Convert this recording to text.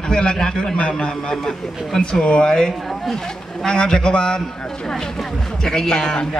เพื่อนรักชุดมา คนสวย นางงามจักรวาล จักรยาน